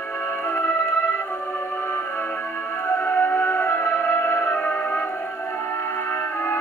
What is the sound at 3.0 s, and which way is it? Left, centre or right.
Music, left.